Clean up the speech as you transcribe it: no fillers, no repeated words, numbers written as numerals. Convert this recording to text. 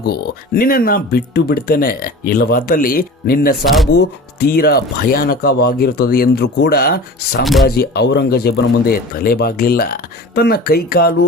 ನಿನ್ನನ್ನು ಬಿಟ್ಟು ಬಿಡ್ತೇನೆ, ಇಲ್ಲವಾದಲ್ಲಿ ನಿನ್ನ ಸಾವು ತೀರಾ ಭಯಾನಕವಾಗಿರುತ್ತದೆ ಎಂದರೂ ಕೂಡ ಸಂಭಾಜಿ ಔರಂಗಜೇಬನ ಮುಂದೆ ತಲೆಬಾಗ್ಲಿಲ್ಲ. ತನ್ನ ಕೈಕಾಲು